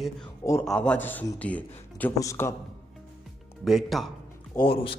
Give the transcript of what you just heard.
है और आवाज़ सुनती है। जब उसका बेटा और उस।